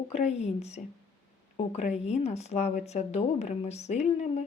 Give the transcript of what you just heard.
Українці. Україна славиться добрими, сильними.